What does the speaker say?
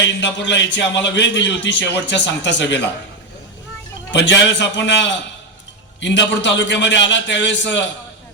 इंदापूरला याची आम्हाला वेळ दिली होती शेवटच्या सांगता सभेला. पण ज्यावेळेस आपण इंदापूर तालुक्यामध्ये आला त्यावेळेस.